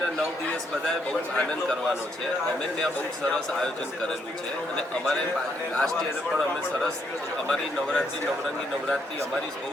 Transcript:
9 દિવસ બધાએ બહુ આનંદ કરવાનો છે. અમે ત્યાં બહુ સરસ આયોજન કરેલું છે અને અમારે લાસ્ટ યર પણ અમે સરસ અમારી નવરાત્રિ, નવરંગી નવરાત્રિ અમારી બહુ.